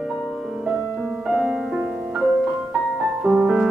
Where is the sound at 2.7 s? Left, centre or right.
Centre.